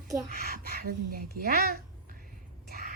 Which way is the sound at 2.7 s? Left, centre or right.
Right.